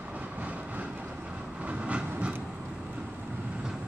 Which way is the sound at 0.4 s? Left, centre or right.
Right.